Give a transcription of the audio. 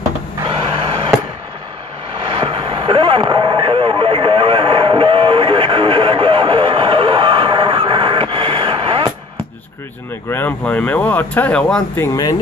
Hello, Black Diamond. No, we're just cruising the ground plane. Aloha. Just cruising the ground plane, man. Well, I'll tell you one thing, man.